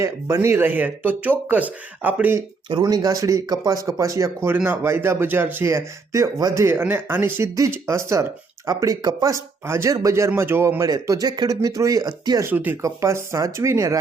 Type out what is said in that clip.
બની રહે તો ચોક્કસ આપણી રૂની ગાંસડી કપાસ, કપાસિયા ખોળના વાયદા બજાર છે તે વધે અને આની સીધી જ અસર આપણી કપાસ હાજર બજારમાં જોવા મળે. તો જે ખેડૂત મિત્રોએ અત્યાર સુધી કપાસ સાચવીને